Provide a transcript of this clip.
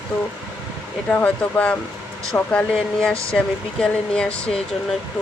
তো এটা হয়তো বা সকালে নিয়ে আসছে, আমি বিকালে নিয়ে আসছি, এই জন্য একটু।